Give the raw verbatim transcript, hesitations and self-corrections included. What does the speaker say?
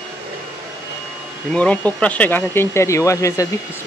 Demorou um pouco pra chegar, que aqui é interior às vezes é difícil.